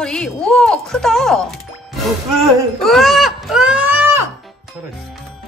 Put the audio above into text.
우와, 크다. 우와, 우와. 살아있어.